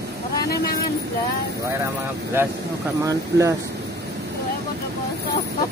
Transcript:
Ora mangan blas. Ora mangan blas. Oh, gak mangan blas. Poso.